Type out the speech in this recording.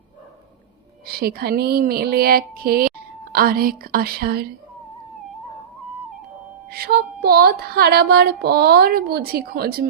সেখানেই মেলে এক খেয়ে আরেক আশার। সব পথ হারাবার পর বুঝি খোঁজ।